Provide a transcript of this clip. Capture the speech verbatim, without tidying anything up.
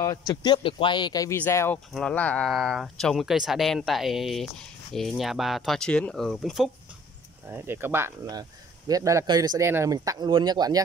Trực tiếp để quay cái video nó là trồng cái cây xạ đen tại nhà bà Thoa Chiến ở Vĩnh Phúc. Đấy, để các bạn biết đây là cây xạ đen này mình tặng luôn nhé các bạn nhé.